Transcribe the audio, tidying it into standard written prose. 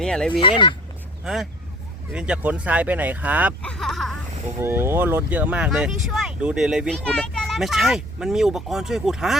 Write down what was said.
เนี่ยไรวิน ฮะ วินจะขนทรายไปไหนครับ โอ้โห รถเยอะมากเลย พี่ช่วย ดูเดเลยวินขุดเลยไม่ใช่ มันมีอุปกรณ์ช่วยขุดฮะ